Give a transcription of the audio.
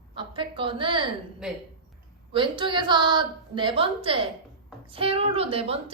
앞에 거는 네. 왼쪽에서 네 번째, 세로로 네 번째.